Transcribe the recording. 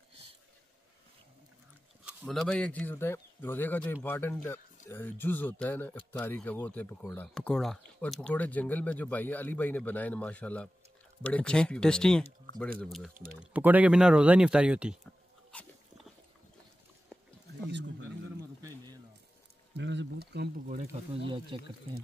मुन्ना भाई एक चीज़ बताएं, रोज़े का जो इम्पोर्टेंट जुज़ होता है ना इफ्तारी का, वो होता है पकौड़ा। पकौड़ा। और पकौड़े जंगल में जो भाई अली भाई ने बनाए ना माशाल्लाह, बड़े अच्छे टेस्टी हैं, बड़े ज़बरदस्त बनाए। पकौड़े के बिना रोज़ा नहीं इफ्तारी होती। मैं वैसे बहुत कम पकौड़े खाता हूँ जी, आज चेक करते हैं।